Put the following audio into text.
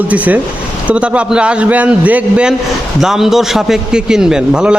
বলতেছে। তবে তারপর আপনারা আসবেন, দেখবেন, দাম দর সাপেক্ষে কিনবেন। ভালো।